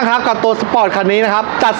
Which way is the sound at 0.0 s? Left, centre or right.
Centre.